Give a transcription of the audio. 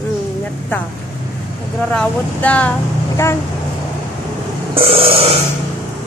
Yatta. Nagrarawot da. Kan.